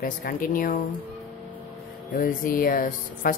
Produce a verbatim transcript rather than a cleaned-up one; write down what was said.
Press continue. You will see uh, first.